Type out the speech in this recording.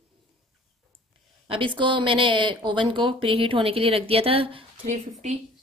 अब इसको मैंने ओवन को प्री हीट होने के लिए रख दिया था 350।